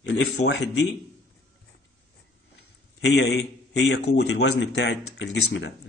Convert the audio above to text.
ال F 1 دي هي إيه؟ هي قوة الوزن بتاعت الجسم ده.